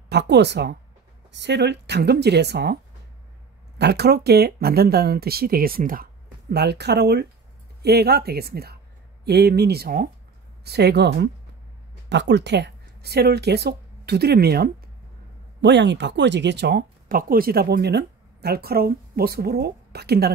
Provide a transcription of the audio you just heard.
바꾸어서 쇠를 담금질해서 날카롭게 만든다는 뜻이 되겠습니다. 날카로울 예가 되겠습니다. 예민이죠. 쇠금, 바꿀 때 쇠를 계속 두드리면 모양이 바꾸어지겠죠. 바꾸어지다 보면은 날카로운 모습으로 바뀐다는.